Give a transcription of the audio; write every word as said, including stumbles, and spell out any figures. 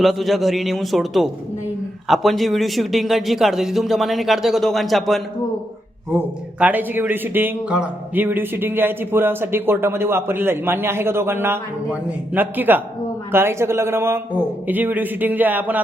तुला तुझ्या घरी नेऊन सोडतो. नाही नाही. आपण जी व्हिडिओ शूटिंग जी काढतोय ती तुमच्या मनाने काढतोय का दोघांच्या आपण? हो. हो. काढायची की व्हिडिओ शूटिंग? काढा. जी व्हिडिओ शूटिंग जी आहे ती पुराव्यासाठी कोर्टामध्ये वापरली जाईल. मान्य आहे का दोघांना? हो, मान्य. नक्की का? हो, मान्य. करायचं का लग्न मग? हो. ही जी व्हिडिओ शूटिंग जी आहे आपण.